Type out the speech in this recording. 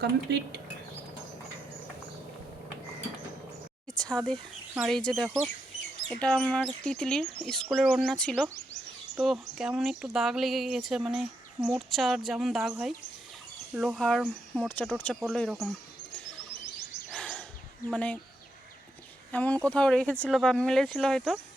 Complete. ছাদে। আর এই যে দেখো, এটা আমার তিতলির স্কুলের ওড়না ছিল, তো কেমন একটু দাগ লেগে গিয়েছে, মানে মোর্চার যেমন দাগ হয়, লোহার মোর্চা টোরচা পড়লো এরকম, মানে এমন কোথাও রেখেছিল বা মেলেছিল হয়তো।